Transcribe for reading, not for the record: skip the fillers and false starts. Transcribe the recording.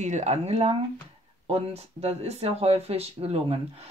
Ziel angelangen. Und das ist ja häufig gelungen.